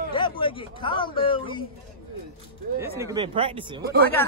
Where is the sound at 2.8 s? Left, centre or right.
Centre.